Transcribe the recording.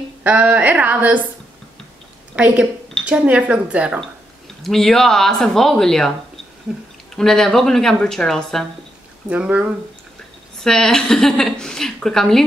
E radhës. A i ke qetë ndonjëherë flokët zero? Jo, as e vogël jo. Unë edhe e vogël nuk jam bërë qerose. Jam bërë unë. Se kur kam lindur.